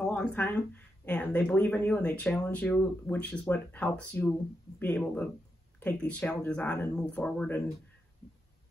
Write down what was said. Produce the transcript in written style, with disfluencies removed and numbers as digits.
A long time, and they believe in you and they challenge you, which is what helps you be able to take these challenges on and move forward and